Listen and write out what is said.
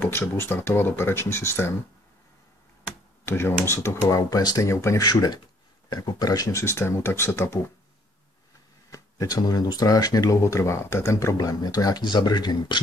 Potřebuji startovat operační systém, protože ono se to chová úplně stejně úplně všude. Jak v operačním systému, tak v setupu. Teď samozřejmě to strašně dlouho trvá, to je ten problém, je to nějaký zabrždění.